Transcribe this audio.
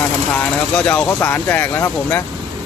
ทำทางนะครับ ก็จะเอาข้าวสารแจกนะครับผมนะ